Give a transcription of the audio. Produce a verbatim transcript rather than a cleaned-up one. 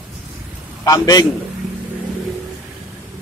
Kambing.